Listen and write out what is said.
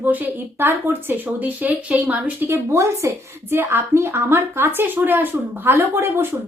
বসে ইফতার করছে, সৌদি শেখ সেই মানুষটিকে বলছে যে আপনি আমার কাছে সরে আসুন, ভালো করে বসুন।